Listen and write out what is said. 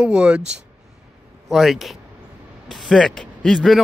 Woods, like thick. He's been